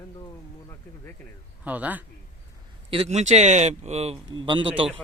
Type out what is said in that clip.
ಒಂದು 3-4 ತಿಂಗಳು ಬೇಕೇನೆ ಇದು. ಹೌದಾ? ಇದಕ್ಕೆ ಮುಂಚೆ ಬಂದು.